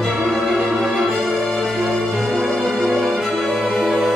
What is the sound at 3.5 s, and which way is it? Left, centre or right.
Music, centre.